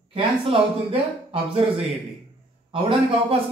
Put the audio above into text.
Cancel అవుతుందే observe చేయండి. అవడానికి అవకాశం.